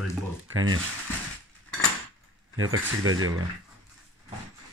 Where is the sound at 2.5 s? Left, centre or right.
Right.